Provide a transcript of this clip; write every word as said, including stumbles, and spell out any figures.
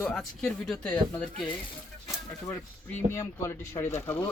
তো আজকের ভিডিওতে আপনাদেরকে একেবারে প্রিমিয়াম কোয়ালিটির শাড়ি দেখাবো।